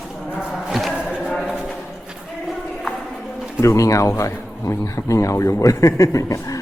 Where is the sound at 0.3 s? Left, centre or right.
Centre.